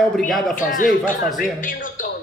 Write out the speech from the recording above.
É obrigada a fazer e vai fazer, né?